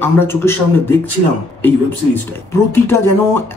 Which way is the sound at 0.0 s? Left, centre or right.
Centre.